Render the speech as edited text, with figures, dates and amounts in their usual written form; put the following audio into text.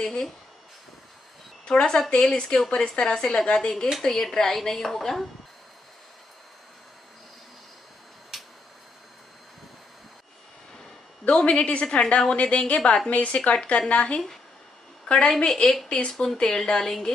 हैं। थोड़ा सा तेल इसके ऊपर इस तरह से लगा देंगे तो ये ड्राई नहीं होगा। 2 मिनट इसे ठंडा होने देंगे, बाद में इसे कट करना है। कढ़ाई में 1 टीस्पून तेल डालेंगे।